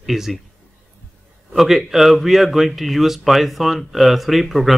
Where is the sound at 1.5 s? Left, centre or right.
Centre.